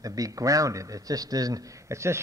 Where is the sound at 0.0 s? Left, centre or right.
Right.